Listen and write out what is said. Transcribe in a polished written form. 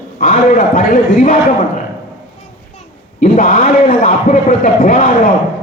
ஆலையோட பணிகளை விரிவாக்கம் பண்றேன். இந்த ஆலையை நாங்கள் அப்புறப்படுத்த போராடுவோம்.